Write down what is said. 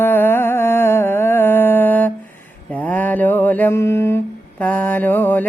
ലാലോലം താലോലം.